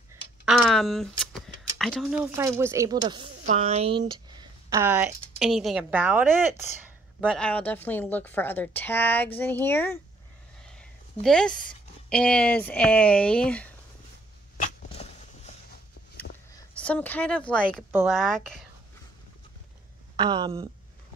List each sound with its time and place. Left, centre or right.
0.5 s a woman's voice: centre
10.6 s a sound: centre
11.2 s speech: centre
14.6 s a sound: left
16.5 s speech: centre
20.2 s speech: centre